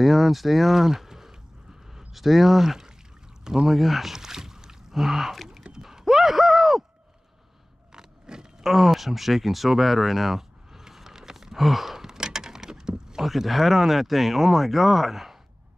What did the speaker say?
Stay on, stay on. Stay on. Oh my gosh. Oh. Woohoo! Oh, I'm shaking so bad right now. Oh. Look at the head on that thing. Oh my God.